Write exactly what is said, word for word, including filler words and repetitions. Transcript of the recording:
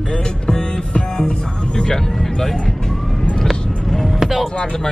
You can, if you'd like. Just So, talk louder than my.